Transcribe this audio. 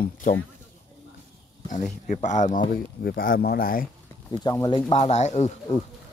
ចំអានេះវាផ្អើលមកវាផ្អើលមកដែរវាចង់មកលេងបាល់ដែរអឺអឺ។